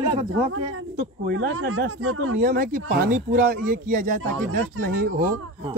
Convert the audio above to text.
धो के। तो कोयला का डस्ट में तो नियम है कि पानी पूरा ये किया जाए ताकि डस्ट नहीं हो।